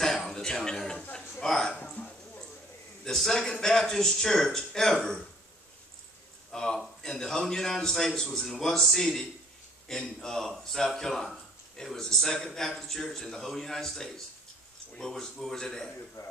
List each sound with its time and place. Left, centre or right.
0.0 s throat clearing: centre
1.4 s a man's voice: centre
3.0 s a man's voice: centre
6.5 s a man's voice: centre
16.2 s speech: left